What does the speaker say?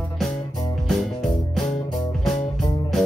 (no speech)